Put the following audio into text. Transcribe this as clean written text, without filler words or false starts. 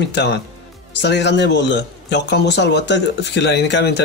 Umiddaman. Sizlarga qanday bo'ldi? Yoqqan bo'lsa, albatta fikrlaringni kommentariy.